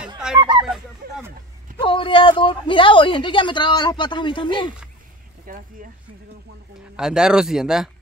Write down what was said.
Pobre Adolfo. Mira, voy, entonces ya me trababa las patas a mí también. Anda, Rosy, anda.